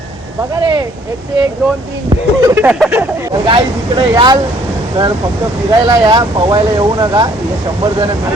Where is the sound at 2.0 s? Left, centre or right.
Centre.